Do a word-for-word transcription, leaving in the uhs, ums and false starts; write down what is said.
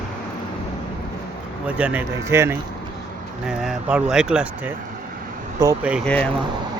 વજન એ કંઈ છે નહીં ને ભાડું હાઈ ક્લાસ છે, ટોપ એ છે એમાં.